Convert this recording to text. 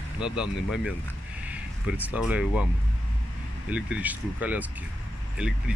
На данный момент представляю вам электрическую коляску.